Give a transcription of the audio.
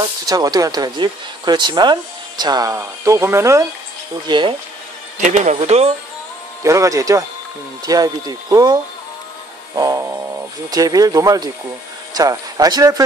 두 차가 어떻게 선택하는지. 그렇지만 자, 또 보면은 여기에 Devil 말고도 여러 가지가 있죠. DIB도 있고, Devil normal도 있고. 자, RC Life.